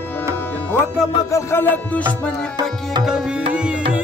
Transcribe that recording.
وکه مګر خلک دشمني پکې کوي.